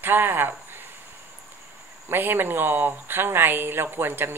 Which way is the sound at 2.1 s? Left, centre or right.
Right.